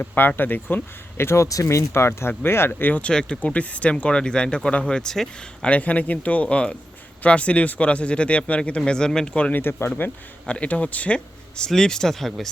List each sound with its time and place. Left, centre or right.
0.2 s speech: left
1.2 s speech: left
3.1 s speech: left
3.4 s speech: left
4.9 s speech: centre
5.6 s speech: left
8.8 s speech: centre
9.5 s speech: left
10.4 s speech: left
11.7 s speech: centre